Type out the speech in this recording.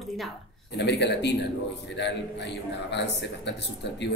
Coordinada. En América Latina, ¿no? En general hay un avance bastante sustantivo.